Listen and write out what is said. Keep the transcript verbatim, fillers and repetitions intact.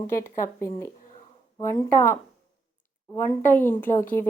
Blanket కప్పింది. వంట వంట ఇంట్లోకి.